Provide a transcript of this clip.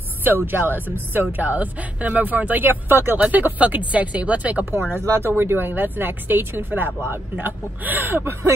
So jealous. I'm so jealous. And then my friend's like, yeah, fuck it. Let's make a fucking sex tape. Let's make a porno. So that's what we're doing. That's next. Stay tuned for that vlog. No.